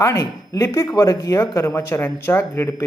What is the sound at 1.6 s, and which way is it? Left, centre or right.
Speech, left.